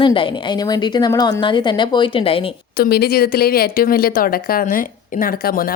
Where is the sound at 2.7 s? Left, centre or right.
Left.